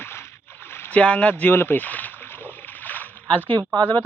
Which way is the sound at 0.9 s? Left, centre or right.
Left.